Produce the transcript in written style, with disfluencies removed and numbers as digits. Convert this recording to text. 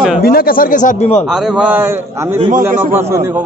बिना केसर के साथ बिमल। আৰে ভাই, আমি চিভিলিয়ানৰ পৰা।